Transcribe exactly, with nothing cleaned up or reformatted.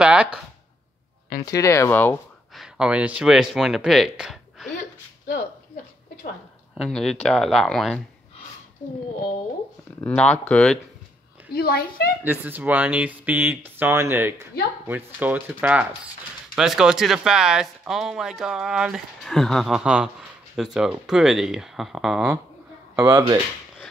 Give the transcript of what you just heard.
Back into the arrow. I want to switch one to pick. Look, look, which one? And it's uh, that one. Whoa. Not good. You like it? This is Running Speed Sonic. Yep. Let's go too fast. Let's go to the fast. Oh my god. It's so pretty. I love it.